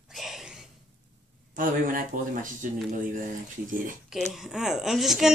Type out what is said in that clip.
Okay. By the way, when I pulled it, my sister didn't believe that I actually did it. Okay, I'm just gonna.